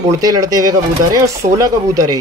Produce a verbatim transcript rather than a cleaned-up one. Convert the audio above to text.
उड़ते लड़ते हुए कबूतर है और सोलह कबूतर है।